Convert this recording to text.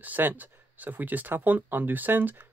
sent. So if we just tap on undo send,